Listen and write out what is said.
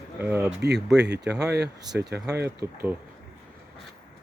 Біг-беги тягає, все тягає, тобто.